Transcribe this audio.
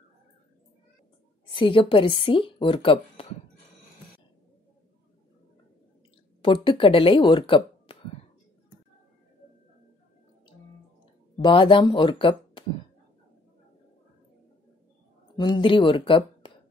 சிகப்பரிசி 1 cup, பொட்டுக்கடலை 1 cup, பாதாம் 1 cup, முந்திரி 1 கப்.